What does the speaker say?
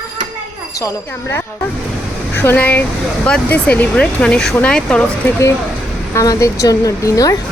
চলো আমরা সোনাইয়ের birthday celebrate, মানে সোনাইয়ের তরফ থেকে আমাদের জন্য ডিনার।